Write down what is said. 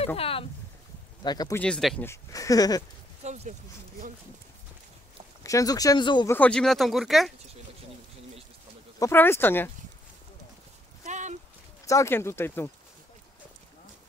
Tam. Tak, a później zdechniesz. Co zdechniesz mówiąc? Księdzu, księdzu, wychodzimy na tą górkę? Po prawej stronie. Tam. Całkiem tutaj, tu.